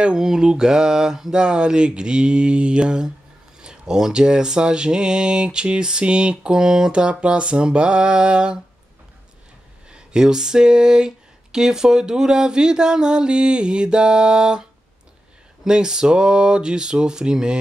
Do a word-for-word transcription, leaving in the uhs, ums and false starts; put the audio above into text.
É o lugar da alegria, onde essa gente se encontra pra sambar. Eu sei que foi dura a vida na lida, nem só de sofrimento.